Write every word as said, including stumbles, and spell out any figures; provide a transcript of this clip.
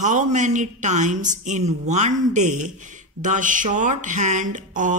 How many times in one day the short hand of